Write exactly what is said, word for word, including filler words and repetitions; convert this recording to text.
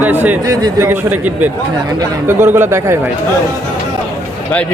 এসে জি, জি, জি, দেখে শুনে কিনবেন। হ্যাঁ, তো গরুগুলো দেখাই ভাই। ভাই।